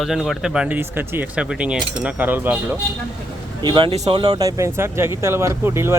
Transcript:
1000 కొడితే బండి తీసుకొచ్చి ఎక్స్ట్రా ఫిట్టింగ్ చేస్తున్నా కరోల్ బాగ్లో. ఈ బండి సోల్డ్ అవుట్ అయిపోయింది సార్. జగిత్యాల వరకు డెలివరీ.